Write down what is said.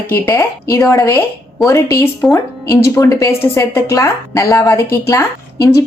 வதக்கிட்டு இதோடவே 1 டீஸ்பூன் இஞ்சி பூண்டு பேஸ்ட் சேர்த்துக்கலாம். நல்லா வதக்கிக்கலாம். இஞ்சி